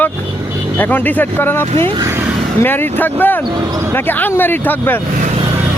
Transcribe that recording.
এখন ডিসাইড করেন আপনি ম্যারিড থাকবেন নাকি আনম্যারিড থাকবেন।